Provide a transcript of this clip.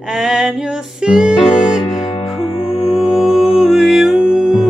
And you'll see who you